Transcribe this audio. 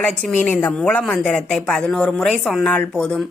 மகாலட்சுமியின் இந்த மூல மந்திரத்தை 11 முறை சொன்னால் போதும்.